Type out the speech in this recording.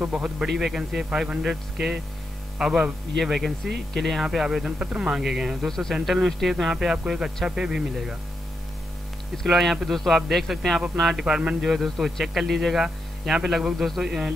बहुत बड़ी वैकेंसी है, 500 के अब ये वैकेंसी के लिए यहाँ पे आवेदन पत्र मांगे गए हैं। दोस्तों सेंट्रल यूनिवर्सिटी है तो यहाँ पे आपको एक अच्छा पे भी मिलेगा। इसके अलावा यहाँ पे दोस्तों आप देख सकते हैं, आप अपना डिपार्टमेंट जो है दोस्तों चेक कर लीजिएगा। यहाँ पे लगभग दोस्तों।